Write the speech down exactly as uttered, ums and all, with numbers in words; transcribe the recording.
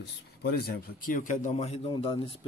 Por exemplo, aqui eu quero dar uma arredondada nesse